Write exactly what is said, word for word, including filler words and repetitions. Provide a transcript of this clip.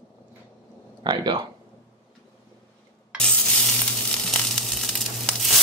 All right, go.